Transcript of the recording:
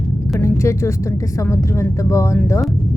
ఇక్కడ నుంచే చూస్తుంటే సముద్రం ఎంత బాగుందో.